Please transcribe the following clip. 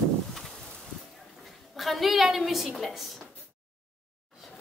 We gaan nu naar de muziekles.